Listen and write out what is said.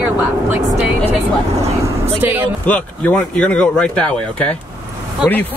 Your left, like stay in this left lane. Like, stay in. Look, you're going to go right that way, okay? What are you?